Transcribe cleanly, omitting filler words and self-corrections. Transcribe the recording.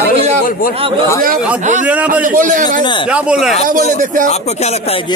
आप बोलिए ना भाई, बोल रहे हैं। क्या बोल रहे हैं? क्या बोल रहे हैं? देखते हैं। आपको क्या लगता है कि?